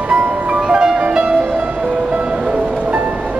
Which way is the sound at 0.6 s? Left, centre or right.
Centre.